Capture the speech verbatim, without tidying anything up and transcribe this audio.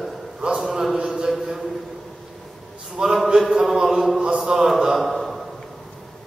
Rasyonelleşecektir. Subaraknoid kanamalı hastalarda.